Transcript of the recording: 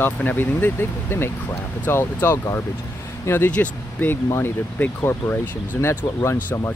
And everything, they make crap. It's all garbage. You know, they're just big money. They're big corporations, and that's what runs so much.